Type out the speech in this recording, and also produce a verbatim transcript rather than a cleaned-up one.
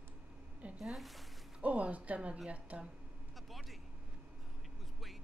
Igen. Ó, de megijedtem. A body. It was way.